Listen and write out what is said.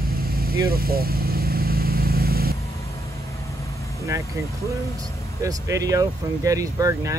Beautiful. And that concludes this video from Gettysburg.